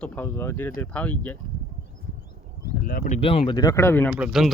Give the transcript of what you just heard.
તો ફાવતું, હવે ધીરે ધીરે ફાવી જાય. એટલે આપણી ભેહું બધી રખડાવીને આપણો ધંધો.